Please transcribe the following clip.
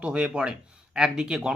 হয়ে পড়ে। একদিকে।